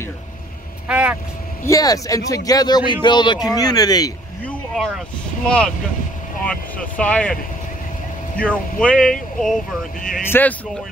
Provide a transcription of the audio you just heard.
Tax. Yes, and together we build a community. You are a slug on society. You're way over the age. Says